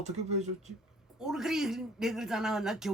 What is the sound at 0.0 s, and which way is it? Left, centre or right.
Speech, right.